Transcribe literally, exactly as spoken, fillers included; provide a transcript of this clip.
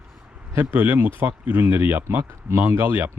Hep böyle mutfak ürünleri yapmak, mangal yapmak.